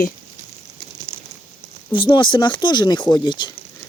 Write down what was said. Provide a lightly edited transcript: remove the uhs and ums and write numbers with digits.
В зносинах теж не ходять.